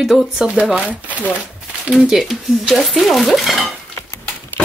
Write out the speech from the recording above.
D'autres sortes de verres. Ouais. Ok. Justin, on goûte?